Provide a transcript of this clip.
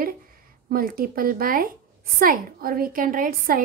Multiple by side, or we can write side.